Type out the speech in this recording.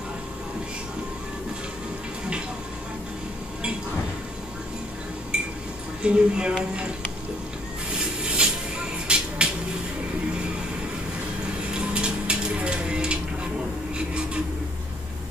Can you hear on that?